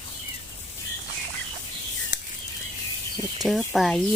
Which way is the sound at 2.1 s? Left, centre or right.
Left.